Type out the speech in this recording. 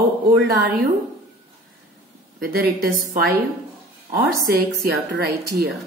How old are you? Whether it is 5 or 6, you have to write here.